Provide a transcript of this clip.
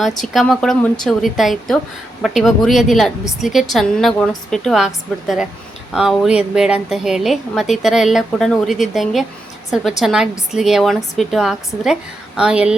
ಚಿಕ್ಕಮ್ಮ ಕೂಡ ಮುಂಚೆ ಉರಿತಾ ಇತ್ತು, ಬಟ್ ಇವಾಗ ಉರಿಯೋದಿಲ್ಲ. ಬಿಸಿಲಿಗೆ ಚೆನ್ನಾಗಿ ಒಣಗಿಸ್ಬಿಟ್ಟು ಹಾಕ್ಸ್ಬಿಡ್ತಾರೆ, ಉರಿಯೋದು ಬೇಡ ಅಂತ ಹೇಳಿ. ಮತ್ತು ಈ ಥರ ಎಲ್ಲ ಕೂಡ ಉರಿದಿದ್ದಂಗೆ ಸ್ವಲ್ಪ ಚೆನ್ನಾಗಿ ಬಿಸಿಲಿಗೆ ಒಣಗಿಸ್ಬಿಟ್ಟು ಹಾಕ್ಸಿದ್ರೆ ಎಲ್ಲ.